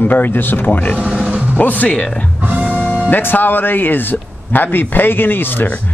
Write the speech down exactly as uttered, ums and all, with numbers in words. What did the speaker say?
I'm very disappointed. We'll see you. Next holiday is Happy Pagan Easter.